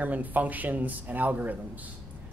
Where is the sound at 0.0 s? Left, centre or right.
Right.